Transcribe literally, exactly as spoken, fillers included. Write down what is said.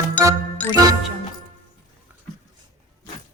Audio Jungle.